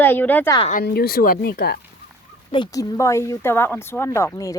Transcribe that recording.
อยอยู่เด้อจ้า อันอยู่สวนนี่ก็ได้กินบ่อยอยู่ แต่ว่าออนซอนดอกนี่เด้